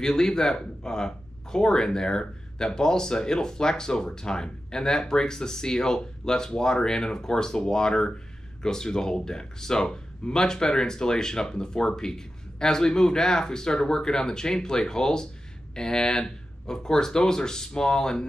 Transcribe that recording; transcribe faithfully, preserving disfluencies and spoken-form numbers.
If you leave that uh, core in there, that balsa, it'll flex over time, and that breaks the seal, lets water in, and of course the water goes through the whole deck. So much better installation up in the forepeak. As we moved aft, we started working on the chain plate hulls, and of course those are small and